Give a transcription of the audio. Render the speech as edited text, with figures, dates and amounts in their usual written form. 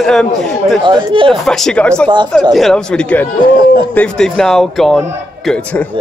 The fashion guy. I was like, yeah, that was really good. They've now gone good.